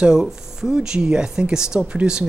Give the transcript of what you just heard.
So Fuji, I think, is still producing